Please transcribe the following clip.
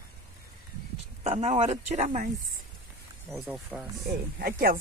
Tá na hora de tirar mais. Olha os alfaces. É, aqui as